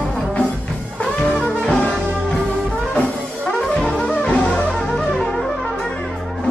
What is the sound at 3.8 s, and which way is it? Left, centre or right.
Music, centre.